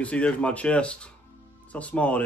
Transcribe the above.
You can see there's my chest. That's how small it